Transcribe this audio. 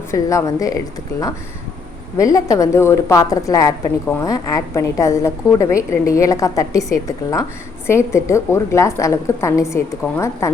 ஃபில்லாக வந்து எடுத்துக்கலாம். வெல்லத்தை வந்து ஒரு பாத்திரத்தில் ஆட் பண்ணிக்கோங்க. ஆட் பண்ணிவிட்டு அதில் கூடவே 2 ஏலக்காய் தட்டி சேர்த்துக்கலாம். சேர்த்துட்டு ஒரு கிளாஸ் அளவுக்கு தண்ணி சேர்த்துக்கோங்க.